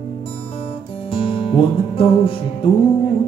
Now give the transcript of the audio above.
我们都是独。